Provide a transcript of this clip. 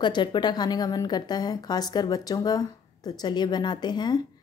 का चटपटा खाने का मन करता है, खासकर बच्चों का। तो चलिए बनाते हैं।